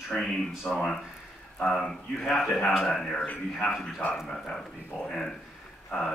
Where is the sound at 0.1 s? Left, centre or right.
Centre.